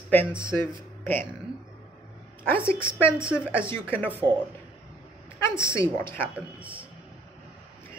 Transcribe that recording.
Expensive pen, as expensive as you can afford, and see what happens.